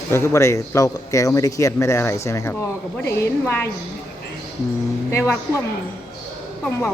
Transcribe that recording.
ก็คือบ่ได้เราแกก็ไม่ได้เครียดไม่ได้อะไรใช่ไหมครับ บ่ก็บ่ได้เห็นว่าหยัง อืม แต่ว่าความเว้า